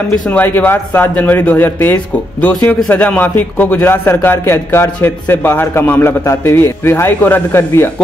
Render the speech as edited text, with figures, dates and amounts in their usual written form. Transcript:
लंबी सुनवाई के बाद 7 जनवरी 2023 को दोषियों की सजा माफी को गुजरात सरकार के अधिकार क्षेत्र से बाहर का मामला बताते हुए रिहाई को रद्द कर दिया।